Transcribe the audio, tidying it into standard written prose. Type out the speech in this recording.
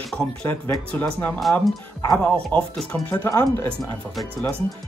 Komplett wegzulassen am Abend, aber auch oft das komplette Abendessen einfach wegzulassen.